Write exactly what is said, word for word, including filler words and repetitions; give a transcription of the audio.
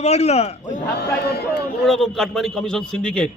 Bangla. কোনো রকম cut money commission syndicate.